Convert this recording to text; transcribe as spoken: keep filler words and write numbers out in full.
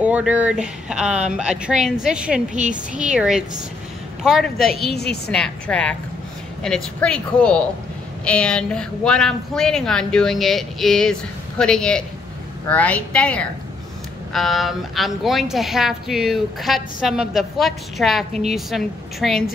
Ordered um, a transition piece here. It's part of the Easy Snap track, and it's pretty cool. And what I'm planning on doing it is putting it right there. Um, I'm going to have to cut some of the flex track and use some transition.